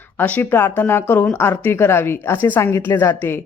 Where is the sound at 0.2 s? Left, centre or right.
Centre.